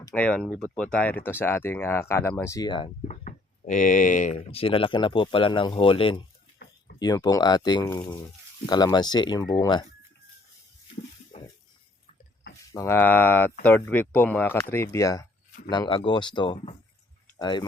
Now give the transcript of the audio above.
Ngayon, lumibot po tayo rito sa ating kalamansian. Eh, sinalaki na po pala ng holin yung pong ating kalamansi, yung bunga. Mga third week po, mga katribya, ng Agosto ay.